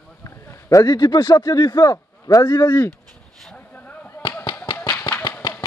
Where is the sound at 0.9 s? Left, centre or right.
Left.